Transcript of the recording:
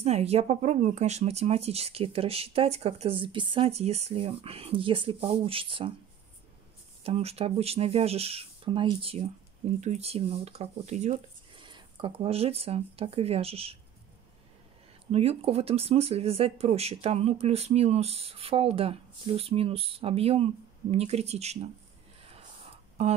Знаю, я попробую, конечно, математически это рассчитать, как-то записать, если получится. Потому что обычно вяжешь по наитию, интуитивно, вот как вот идет, как ложится, так и вяжешь. Но юбку в этом смысле вязать проще. Там, ну, плюс-минус фалда, плюс-минус объем не критично. А